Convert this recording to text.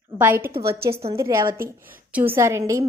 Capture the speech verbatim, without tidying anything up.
బయటికి వచ్చేస్తుంది రేవతి. చూసారండి.